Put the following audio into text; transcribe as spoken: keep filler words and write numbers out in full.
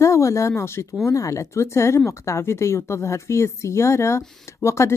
تداول ناشطون على تويتر مقطع فيديو تظهر فيه السيارة وقد.